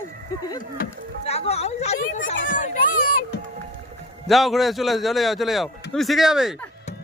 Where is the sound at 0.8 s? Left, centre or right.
Left.